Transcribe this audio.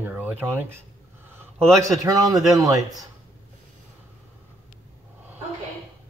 Your electronics. Alexa, turn on the den lights. Okay.